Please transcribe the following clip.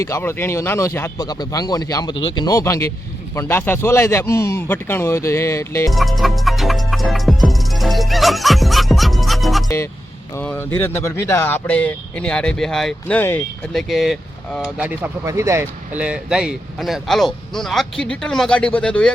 આપણો ટેણીઓ નાનો છે, હાથ પગ આપણે ભાંગવાની છે. આમાં તો જો કે ન ભાંગે, પણ ડાસા સોલાઈ જાય, ભટકાણું હોય તો એ એટલે ધીરજના પર પીતા આપણે એની હારે બેહાય નહીં, એટલે કે ગાડી સાફ સફાઈ થઈ જાય એટલે જાય. અને હાલો, આખી ડિટેલમાં ગાડી બતાવી દઉં.